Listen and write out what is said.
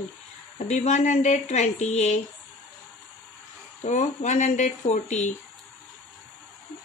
अभी 120 है तो 140।